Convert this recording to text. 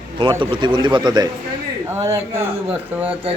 তোমার তো প্রতিবন্ধী ভাতা দেয়। আমার একটা বস্ত্র।